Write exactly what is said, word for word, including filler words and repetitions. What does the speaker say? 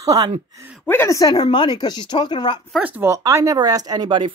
on. We're going to send her money because she's talking around. First of all, I never asked anybody.